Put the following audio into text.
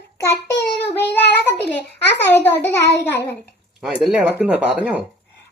Cut ചെയ്തതിന് മുമ്പേ ഇത് ഇളക്കത്തില്ലേ? ആ സമയത്തോട്ട് ഞാൻ ഒരു കാര്യം പറയട്ടെ. ആ, ഇതല്ലേ ഇളക്കുന്നത്, പറഞ്ഞോ.